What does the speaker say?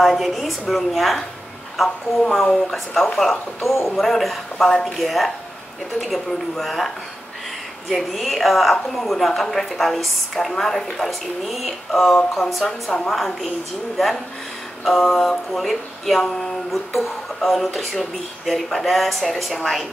Jadi sebelumnya aku mau kasih tahu kalau aku tuh umurnya udah kepala 3, itu 32. Jadi aku menggunakan Revitalis karena Revitalis ini concern sama anti-aging dan kulit yang butuh nutrisi lebih daripada series yang lain.